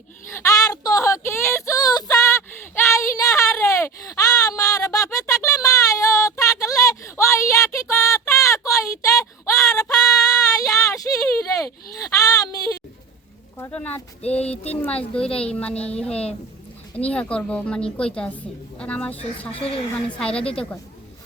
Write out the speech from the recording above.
আর তো কিছু চাই না রে, আমার বাপে থাকলে মায়ও থাকলে ওই একই কথা কইতে আর ফায়াসি রে আমি। ঘটনা এই 3 মাস ধরেই মানে হে নিহা করব মানে কইতে আছে, আর আমার শাশুড়ি মানে সাইরা দিতে কয়।